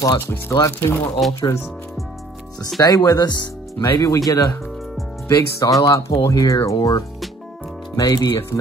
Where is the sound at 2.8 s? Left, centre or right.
Left.